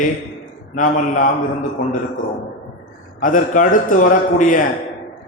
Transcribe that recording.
நாமெல்லாம் இருந்து கொண்டிருக்கிறோம். அதற்கு அடுத்து வரக்கூடிய